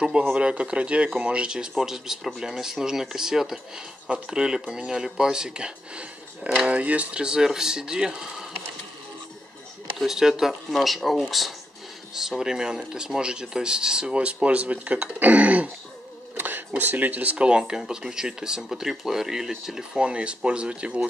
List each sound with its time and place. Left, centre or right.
0.3 s speech: right
9.9 s speech: centre